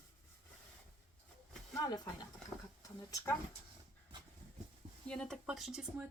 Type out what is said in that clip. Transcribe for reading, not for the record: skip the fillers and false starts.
No ale fajna taka kartoneczka. Jena tak patrzy, gdzie jest moja.